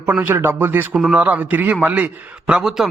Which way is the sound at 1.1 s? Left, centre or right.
Right.